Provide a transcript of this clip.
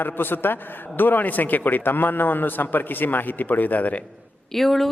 ಅರ್ಪಿಸುತ್ತಾ ದೂರವಾಣಿ ಸಂಖ್ಯೆ ಕೊಡಿ, ತಮ್ಮನ್ನು ಸಂಪರ್ಕಿಸಿ ಮಾಹಿತಿ ಪಡೆಯುವುದಾದರೆ. 7.